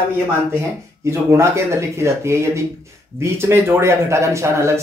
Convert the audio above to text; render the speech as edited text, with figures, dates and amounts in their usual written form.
हम ये मानते हैं कि जो गुणा के अंदर लिखी जाती है, यदि बीच में जोड़ या घटा का निशान अलग।